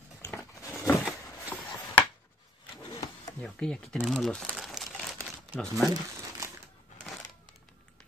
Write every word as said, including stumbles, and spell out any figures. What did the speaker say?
Y ok, aquí tenemos los, los mandos.